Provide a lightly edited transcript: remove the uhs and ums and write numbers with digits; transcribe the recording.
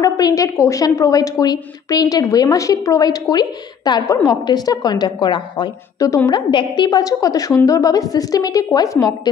Printed question provide করি, printed OMR sheet provide করি, তারপর মক টেস্টটা কন্ডাক্ট করা হয়। তো তোমরা দেখতেই পাচ্ছ কত সুন্দরভাবে systematic wise mock.